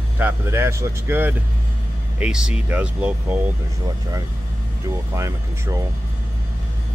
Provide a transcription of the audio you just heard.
Top of the dash looks good. AC does blow cold. There's your electronic dual climate control.